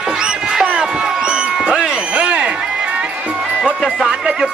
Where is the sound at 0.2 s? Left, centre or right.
Right.